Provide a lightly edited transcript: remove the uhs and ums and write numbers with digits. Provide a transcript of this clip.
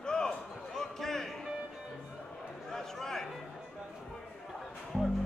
No, okay. That's right.